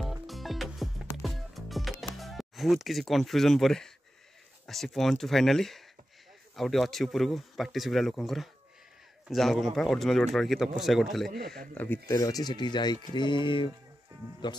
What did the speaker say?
ବହୁତ କିଛି କନଫ୍ୟୁଜନ୍ ପରେ ଆସି ପହଞ୍ଚୁ ଫାଇନାଲି। ଆଉ ଟିକେ ଅଛି ଉପରକୁ, ପାଟି ଶୁଭିଲା ଲୋକଙ୍କର। ଯାହା ଗୁମ୍ଫା ଅର୍ଜୁନ ଯେଉଁଠି ରହିକି ତପସ୍ୟା କରୁଥିଲେ, ତା ଭିତରେ ଅଛି। ସେଠି ଯାଇକରି।